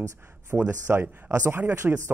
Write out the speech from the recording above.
For the site. So how do you actually get started?